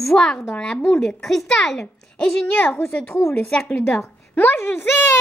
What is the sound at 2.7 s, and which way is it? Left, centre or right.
Speech, left.